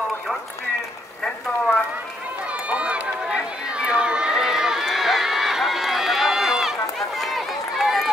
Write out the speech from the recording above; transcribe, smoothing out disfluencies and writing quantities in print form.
4周、先頭は5分19秒06、37秒38。